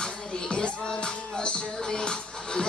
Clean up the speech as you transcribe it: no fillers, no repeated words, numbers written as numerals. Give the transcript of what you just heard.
Is.